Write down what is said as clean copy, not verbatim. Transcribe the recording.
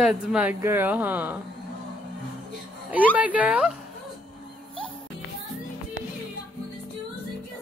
That's my girl, huh? Are you my girl?